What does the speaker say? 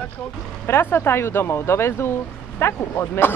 Prasatá ju domov dovezú, takú odmenu.